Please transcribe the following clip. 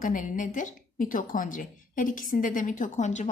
Organeli nedir? Mitokondri. Her ikisinde de mitokondri.